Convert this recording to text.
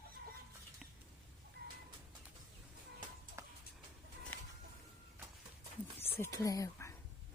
เสร็จแล้ว